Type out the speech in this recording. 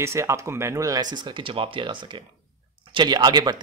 से आपको manual analysis करके जवाब दिया जा सके। चलिए आगे बढ़ते।